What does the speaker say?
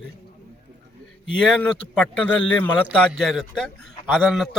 ಏನು ಪಟ್ಟಣದಲ್ಲಿ ಮಲತ್ಯಾಜ್ಯ ಇರುತ್ತೆ ಅದನ್ನು.